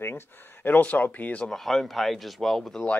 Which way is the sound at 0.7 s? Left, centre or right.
Left.